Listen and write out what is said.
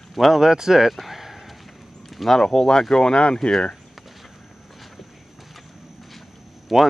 Well, that's it. Not a whole lot going on here. One.